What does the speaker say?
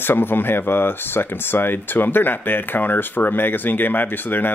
Some of them have a second side to them. They're not bad counters for a magazine game. Obviously, they're not